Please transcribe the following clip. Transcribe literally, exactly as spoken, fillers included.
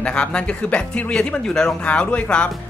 นะครับ นั่นก็คือแบคทีเรียที่มันอยู่ในรองเท้าด้วยครับ